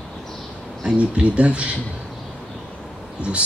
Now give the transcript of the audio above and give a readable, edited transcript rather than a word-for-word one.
а не предавшего в.